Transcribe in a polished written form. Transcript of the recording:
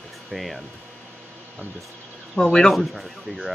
Expand. I'm also Well, we don't. trying to figure